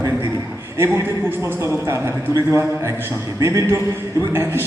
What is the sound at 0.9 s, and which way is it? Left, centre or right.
A man's voice, right.